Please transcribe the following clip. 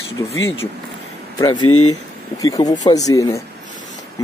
Do vídeo para ver o que que eu vou fazer, né?